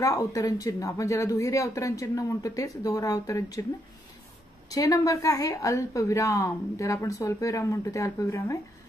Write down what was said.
अवतरण चिन्ह, आपण ज्याला दुहेरी अवतरण चिन्ह म्हणतो तेच दोहरा अवतरण चिन्ह. 6 नंबर का आहे अल्पविराम, ज्याला आपण स्वल्पविराम म्हणतो ते अल्पविराम आहे.